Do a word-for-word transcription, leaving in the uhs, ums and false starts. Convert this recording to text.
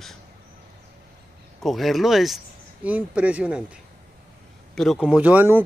Cogerlo es impresionante. Pero como yo nunca